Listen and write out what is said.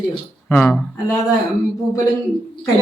അല്ലാതെ പൂപ്പലും.